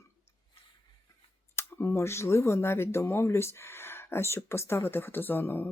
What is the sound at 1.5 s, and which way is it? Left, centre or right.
Speech, left.